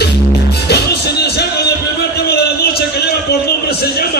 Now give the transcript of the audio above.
Vamos a iniciar con el primer tema de la noche que lleva por nombre, se llama.